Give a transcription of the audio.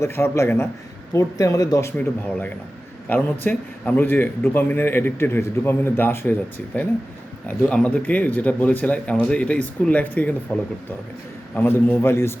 খারাপ লাগে না, পড়তে আমাদের 10 মিনিটও ভালো লাগে না। কারণ হচ্ছে আমরা ওই যে ডোপামিনের অ্যাডিক্টেড হয়েছে, ডোপামিনের দাস হয়ে যাচ্ছি, তাই না? আমাদেরকে যেটা বলেছিলাম, আমাদের এটা স্কুল লাইফ থেকে কিন্তু ফলো করতে হবে। আমাদের মোবাইল ইউজ।